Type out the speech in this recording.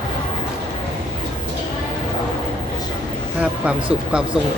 ภาพความสุขความทรง